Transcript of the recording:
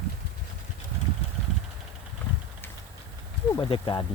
โอ้ บรรยากาศดี